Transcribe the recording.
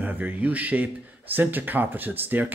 You have your U-shape center carpeted staircase.